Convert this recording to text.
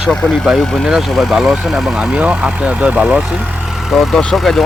সকলেই ভাই বোনেরা সবাই ভালো আছেন এবং আমিও আপনাদের ভালো আছি। তো দর্শক, এই যে।